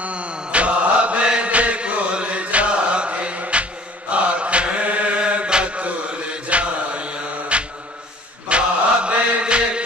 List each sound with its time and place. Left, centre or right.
0.0 s mantra: right